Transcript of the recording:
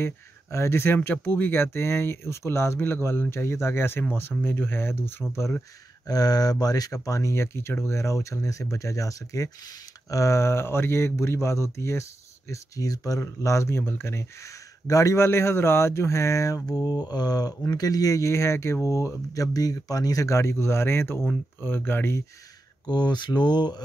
जिसे हम चप्पू भी कहते हैं, उसको लाजमी लगवा लेना चाहिए ताकि ऐसे मौसम में जो है दूसरों पर बारिश का पानी या कीचड़ वगैरह उछलने से बचा जा सके। और ये एक बुरी बात होती है, इस चीज़ पर लाजमी अमल करें। गाड़ी वाले हज़रात जो हैं वो उनके लिए ये है कि वो जब भी पानी से गाड़ी गुजारें तो उन गाड़ी को स्लो।